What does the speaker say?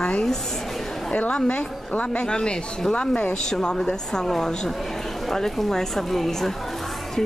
É Lameche o nome dessa loja. Olha como é essa blusa.